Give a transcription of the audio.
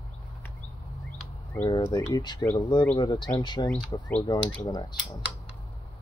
where they each get a little bit of tension before going to the next one.